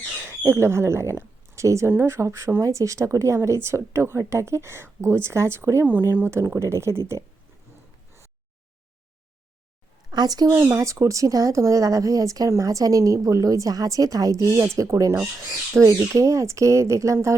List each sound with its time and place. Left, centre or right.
0.1 s a sound: right
0.4 s speech: right
10.1 s speech: right
10.5 s speech: right
15.4 s speech: centre
15.8 s speech: right